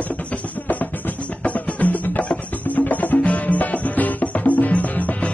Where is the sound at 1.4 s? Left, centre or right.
Left.